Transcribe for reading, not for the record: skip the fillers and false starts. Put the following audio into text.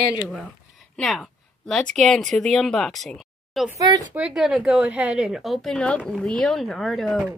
Angelo. Now, let's get into the unboxing. So first, we're gonna go ahead and open up Leonardo.